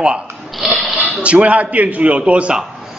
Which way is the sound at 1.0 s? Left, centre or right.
Right.